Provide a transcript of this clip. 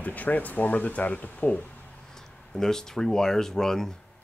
The transformer that's out at the pole. And those three wires run.